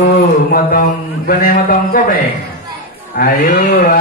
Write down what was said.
Motong bene motong kopeng. Ayo.